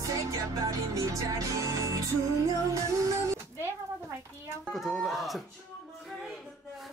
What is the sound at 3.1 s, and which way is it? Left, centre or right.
Music, right.